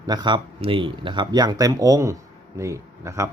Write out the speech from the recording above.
นะครับนี่นะครับอย่างเต็มองค์นี่นะครับ